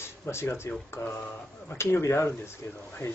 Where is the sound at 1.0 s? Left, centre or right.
Left.